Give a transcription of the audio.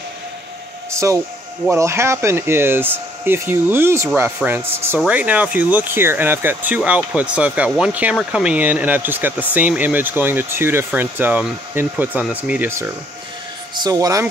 So what'll happen is if you lose reference, so right now if you look here, and I've got two outputs, so I've got one camera coming in and I've just got the same image going to two different inputs on this media server. So what I'm